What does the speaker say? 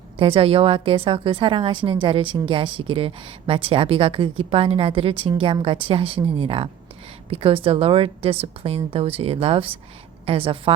대저 여호와께서 그 사랑하시는 자를 징계하시기를 마치 아비가 그 기뻐하는 아들을 징계함 같이 하시느니라. Because the Lord disciplines those he loves, as a